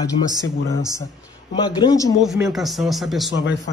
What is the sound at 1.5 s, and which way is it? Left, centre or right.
Speech, centre.